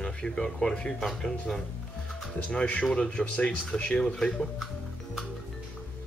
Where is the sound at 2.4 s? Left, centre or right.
Left.